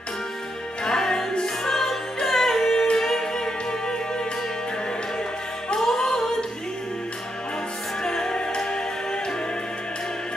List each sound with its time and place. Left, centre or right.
0.8 s music: left
5.8 s music: centre
8.0 s music: left